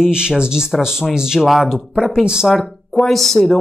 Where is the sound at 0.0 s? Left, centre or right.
Centre.